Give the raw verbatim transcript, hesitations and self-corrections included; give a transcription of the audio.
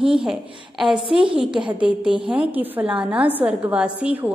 है, ऐसे ही कह देते हैं कि फलाना स्वर्गवासी हुआ।